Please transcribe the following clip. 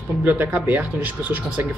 Uma biblioteca aberta, onde as pessoas conseguem